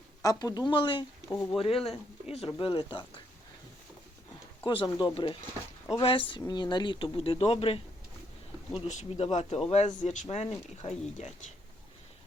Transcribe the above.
А подумали, поговорили і зробили так. Козам добре овес, мені на літо буде добре. Буду собі давати овес з ячменем, і хай їдять.